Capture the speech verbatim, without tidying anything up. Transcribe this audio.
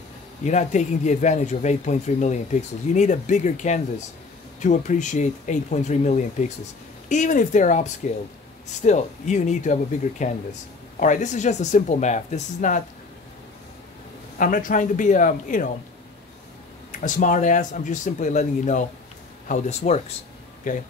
You're not taking the advantage of eight point three million pixels. You need a bigger canvas to appreciate eight point three million pixels. Even if they're upscaled, still, you need to have a bigger canvas. All right, this is just a simple math. This is not, I'm not trying to be a, you know, a smart ass. I'm just simply letting you know how this works, okay?